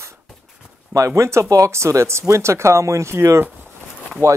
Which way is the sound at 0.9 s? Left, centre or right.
Right.